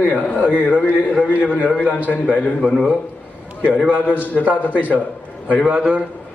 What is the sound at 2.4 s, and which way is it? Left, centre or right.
Speech, left.